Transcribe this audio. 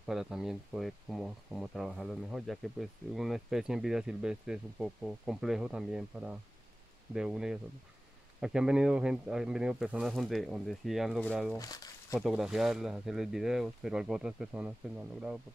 Para también poder como trabajarlos mejor, ya que pues una especie en vida silvestre es un poco complejo también para de una y solo. Aquí han venido gente, han venido personas donde sí han logrado fotografiarlas, hacerles videos, pero algo otras personas pues no han logrado.